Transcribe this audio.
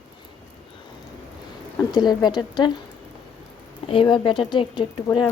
তেলের ব্যাটারটা, এবার ব্যাটারটা একটু একটু করে।